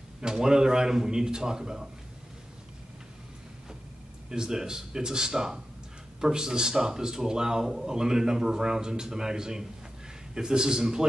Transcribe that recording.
Now, one other item we need to talk about is this. It's a stop. The purpose of the stop is to allow a limited number of rounds into the magazine. If this is in place,